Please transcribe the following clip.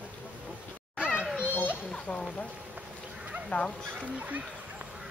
Ja, Laut schimpfend.